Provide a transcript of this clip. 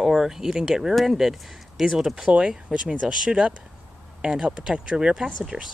Or even get rear-ended, these will deploy, which means they'll shoot up and help protect your rear passengers.